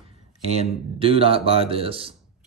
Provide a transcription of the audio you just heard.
And do not buy this.